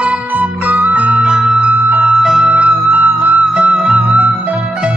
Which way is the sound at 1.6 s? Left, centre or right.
Right.